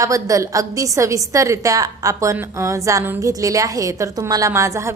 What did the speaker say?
याबद्दल अगदी सविस्तररित्या आपण जाणून घेतलेले आहे. तर तुम्हाला माझा हा